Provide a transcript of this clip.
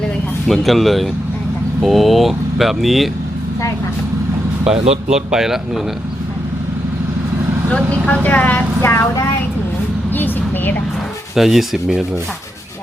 เลยค่ะ เหมือนกันเลย ใช่ค่ะ โอ้แบบนี้ ใช่ค่ะ ไปรถไปละนู่นนะ รถนี้เขาจะยาวได้ถึง 20 เมตรอะค่ะ ได้ 20 เมตรเลย ค่ะ